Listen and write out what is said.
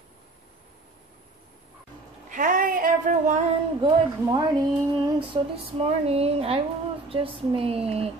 Hi everyone, good morning. So this morning I will just make